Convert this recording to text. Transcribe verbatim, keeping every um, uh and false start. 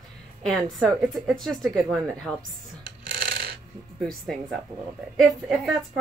And so it's, it's just a good one that helps boost things up a little bit. If, if that's part.